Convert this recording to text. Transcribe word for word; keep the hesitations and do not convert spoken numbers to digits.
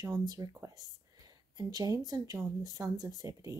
John's requests. And James and John, the sons of Zebedee,